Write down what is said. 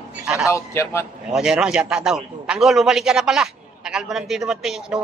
Shout out, Chairman. Oh, Chairman, shout out daw. Tanggol, bumalik ka na pala. Tagal mo nang dito dumating.